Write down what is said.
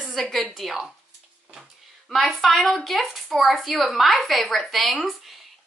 This is a good deal. My final gift for a few of my favorite things.